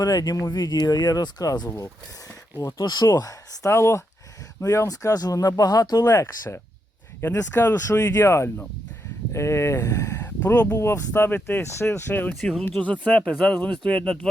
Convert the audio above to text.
Попередньому відео я розказував. О, то що, стало, ну я вам скажу, набагато легше. Я не скажу, що ідеально. Пробував ставити ширше оці ґрунтозацепи. Зараз вони стоять на 2.